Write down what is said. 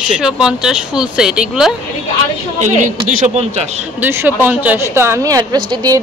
150 full set. এগুলো? এগুলি 250। 250। তো আমি অ্যাড্রেসটা দিয়ে।